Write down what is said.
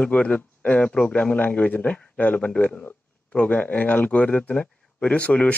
Programming ലാംഗ്വേജിന്റെ development വരുന്നത്. അൽഗോരിതത്തിന് ഒരു solution.